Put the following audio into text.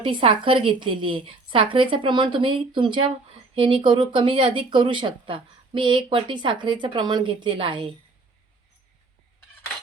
वाटी साखर घेतलेली आहे. साखरेचं प्रमाण तुम्ही तुमच्या ह्यानी कमी अधिक करू शकता. मी 1 वाटी साखरेचं प्रमाण घेतलेलं आहे.